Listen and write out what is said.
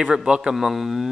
Favorite book among